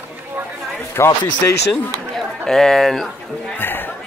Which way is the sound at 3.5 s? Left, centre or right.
Left.